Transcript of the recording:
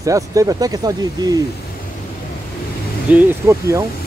Teve até questão de escorpião.